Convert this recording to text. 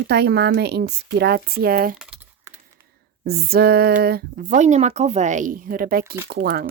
Tutaj mamy inspirację z Wojny Makowej Rebeki Kuang.